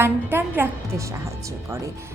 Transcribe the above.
টান টান রাখতে সাহায্য করে।